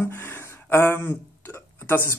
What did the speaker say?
Das ist